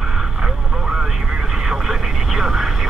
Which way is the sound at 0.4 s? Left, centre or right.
Right.